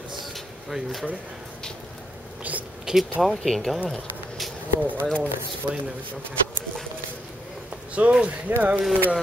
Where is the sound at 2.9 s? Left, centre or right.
Centre.